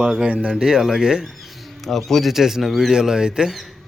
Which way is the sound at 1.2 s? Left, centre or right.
Centre.